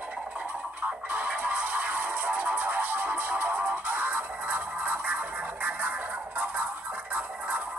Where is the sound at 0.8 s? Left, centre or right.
Right.